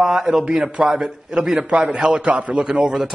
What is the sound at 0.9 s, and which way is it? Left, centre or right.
A man's voice, right.